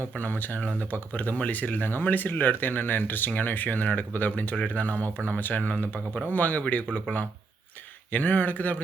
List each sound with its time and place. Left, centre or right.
0.2 s a man's voice: left
8.1 s a man's voice: left